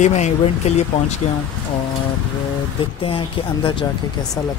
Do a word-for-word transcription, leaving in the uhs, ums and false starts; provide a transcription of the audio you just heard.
ये मैं इवेंट के लिए पहुंच गया हूं और देखते हैं कि अंदर जाके कैसा लगता।